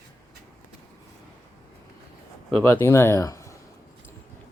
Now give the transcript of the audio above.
இப்போ பார்த்திங்கன்னா.